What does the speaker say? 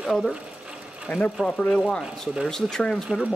other, and they're properly aligned. So there's the transmitter.